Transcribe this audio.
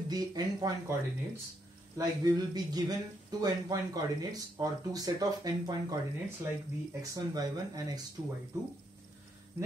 The endpoint coordinates, like we will be given two endpoint coordinates or two set of endpoint coordinates like the x1 y1 and x2 y2.